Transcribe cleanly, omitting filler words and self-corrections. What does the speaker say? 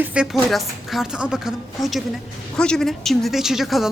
Elif ve Poyraz. Kartı al bakalım. Koy cebine. Koy cebine. Şimdi de içecek alalım.